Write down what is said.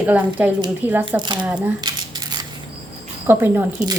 กำลังใจลุงที่รัฐสภานะ ก็ไปนอนคลินิก